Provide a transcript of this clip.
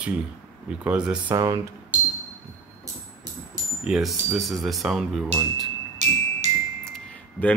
2, because the sound, yes, this is the sound we want. Then